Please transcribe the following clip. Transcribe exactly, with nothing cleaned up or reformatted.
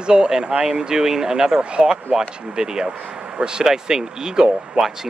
And I am doing another hawk watching video, or should I say an eagle watching.